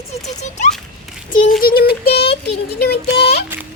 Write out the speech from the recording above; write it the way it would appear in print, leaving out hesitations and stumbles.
ചിഞ്ചിനുമുത്തേ, ചിഞ്ചിനുമുത്തേ.